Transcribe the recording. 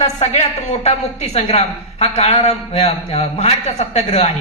सगळ्यात मोठा मुक्ती संग्राम हा काळाराम महाडचा सत्याग्रह आहे.